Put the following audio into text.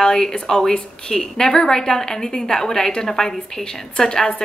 is always key. Never write down anything that would identify these patients, such as their